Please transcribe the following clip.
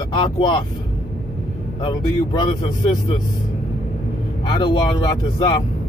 The Akwath. That'll be you brothers and sisters. Adawan Ratazah.